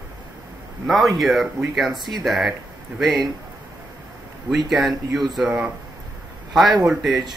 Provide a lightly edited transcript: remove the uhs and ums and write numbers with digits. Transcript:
Now here we can see that when we can use a high voltage